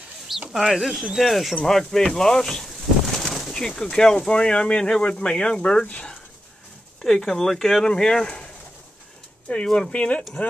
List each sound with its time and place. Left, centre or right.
0.5 s speech: centre
7.0 s speech: centre
9.5 s speech: left